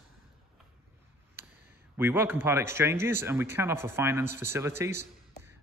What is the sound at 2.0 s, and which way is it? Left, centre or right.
A man's voice, centre.